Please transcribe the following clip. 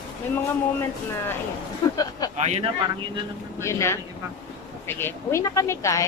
May mga moment na, ayan. Ayun na, parang yun na lang naman. Yun na. Iba. Sige. Uwi na kami, guys.